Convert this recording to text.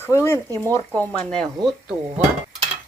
Хвилин і морква в мене готова.